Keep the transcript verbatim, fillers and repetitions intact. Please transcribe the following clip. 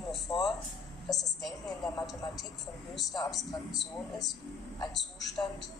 Mir vor, dass das Denken in der Mathematik von höchster Abstraktion ist, ein Zustand,